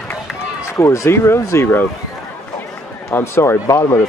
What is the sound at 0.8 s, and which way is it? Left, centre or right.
Speech, left.